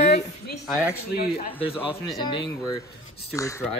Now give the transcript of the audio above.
There's an alternate ending where Stuart thrives.